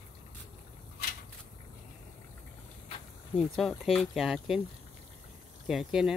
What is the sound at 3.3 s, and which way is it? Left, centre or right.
Speech, centre.